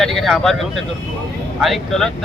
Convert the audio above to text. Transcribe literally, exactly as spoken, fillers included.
ठिकाणी आभार व्यक्त करतो आणि कलत.